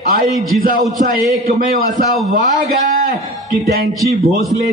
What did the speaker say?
आई जिजाऊचा एकमेव असा वाघ आहे की त्यांची भोसले.